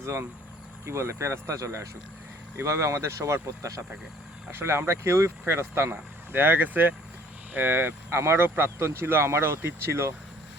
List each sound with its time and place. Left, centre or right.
0.0 s speech: right
8.2 s speech: right